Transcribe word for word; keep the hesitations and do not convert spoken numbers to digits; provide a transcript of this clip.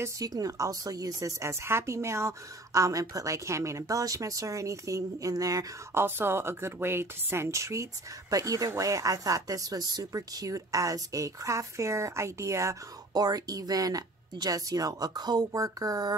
You can also use this as happy mail um, and put like handmade embellishments or anything in there. Also a good way to send treats. But either way, I thought this was super cute as a craft fair idea, or even just, you know, a co-worker.